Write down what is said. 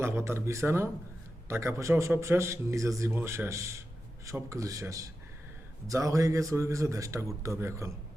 লাপাতার বিছানা, টাকা পয়সাও সব শেষ, নিজের জীবনও শেষ, সব কিছু শেষ। যা হয়ে গেছে হয়ে গেছে, দেশটা ঘুরতে হবে এখন।